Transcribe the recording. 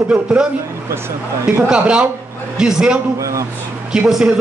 O Beltrame e com o Cabral, dizendo que você resolveu.